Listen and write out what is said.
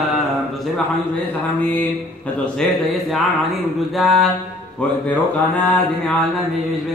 תוסף לחיים ויש לחמים, התוסף תייס לעם עני וגדל, ופירוק ענד מעלמא.